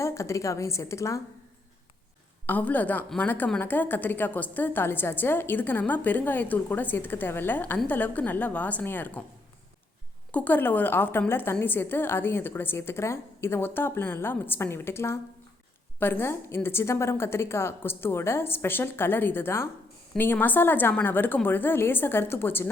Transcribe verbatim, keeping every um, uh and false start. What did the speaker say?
கத்திரிக்காவையும் சேர்த்துக்கலாம். அவ்வளோதான், மணக்க மணக்க கத்திரிக்காய் கொஸ்து தாளிச்சாச்சு. இதுக்கு நம்ம பெருங்காயத்தூள் கூட சேர்த்துக்க தேவையில்ல, அந்த அளவுக்கு நல்லா வாசனையாக இருக்கும். குக்கரில் ஒரு ஆஃப் டம்ளர் தண்ணி சேர்த்து அதையும் இது கூட சேர்த்துக்கிறேன். இதை ஒத்தாப்பில் நல்லா மிக்ஸ் பண்ணி விட்டுக்கலாம். பாருங்கள், இந்த சிதம்பரம் கத்திரிக்காய் கொஸ்துவோட ஸ்பெஷல் கலர் இதுதான். நீங்கள் மசாலா ஜாமானை வறுக்கும் பொழுது லேசாக கருத்து போச்சுன்னா.